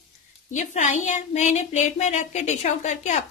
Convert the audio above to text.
ये फ्राई है, मैं इन्हें प्लेट में रख के डिश आउट करके आपको।